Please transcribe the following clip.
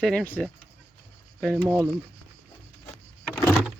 Göstereyim size. Benim oğlum.